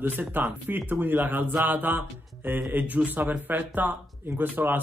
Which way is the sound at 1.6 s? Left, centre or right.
Right.